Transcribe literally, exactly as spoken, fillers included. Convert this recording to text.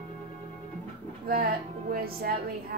That was that we